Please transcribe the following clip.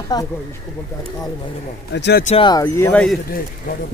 देखो इसको बोलता है काल भैरव। अच्छा, ये भाई।